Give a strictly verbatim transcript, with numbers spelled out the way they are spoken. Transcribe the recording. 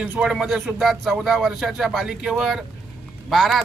चिंचवडमध्ये सुद्धा चौदा वर्षाच्या बालिकेवर बारा.